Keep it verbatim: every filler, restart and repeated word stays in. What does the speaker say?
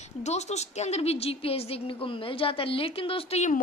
दोस्तों उसके अंदर भी G P S देखने को मिल जाता है। लेकिन दोस्तों ये।